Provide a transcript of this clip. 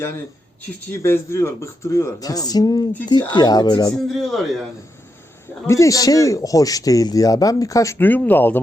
Yani çiftçiyi bezdiriyor, bıktırıyor. Tamam mı? Tiksindik ya böyle. Tiksindiriyorlar yani. Yani Bir de şey hoş değildi ya. Ben birkaç duyum da aldım.